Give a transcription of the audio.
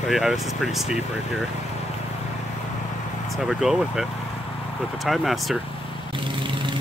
But yeah, this is pretty steep right here. Let's have a go with it, with the Timemaster.